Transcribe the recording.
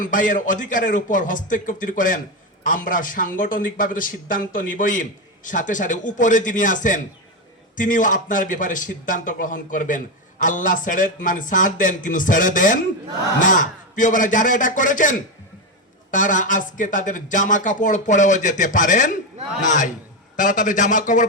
ভাইয়ের অধিকারের উপর হস্তক্ষেপ যদি করেন, আমরা সাংগঠনিকভাবে তো সিদ্ধান্ত নিবই, সাথে সাথে উপরে যিনি আছেন তিনিও আপনার ব্যাপারে সিদ্ধান্ত গ্রহণ করবেন। আল্লাহ ছেড়ে মানে ছাড় দেন, কিন্তু ছেড়ে দেন না। প্রিয় ভাইরা, যারা এটা করেছেন তারা আজকে তাদের জামা কাপড় পরেও যেতে পারেন নাই, তারা তাদের জামা কাপড়।